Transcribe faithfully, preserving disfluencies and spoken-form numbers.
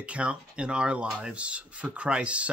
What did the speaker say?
Account in our lives for Christ's.